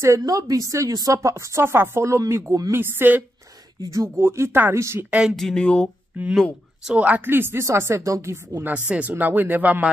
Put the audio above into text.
Say no be say you suffer follow me go mean say you go eat and reach the ending o. No. So at least this one sef don give una sense. Una wey never marry.